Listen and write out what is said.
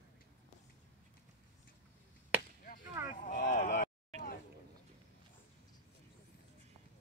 Oh, nice.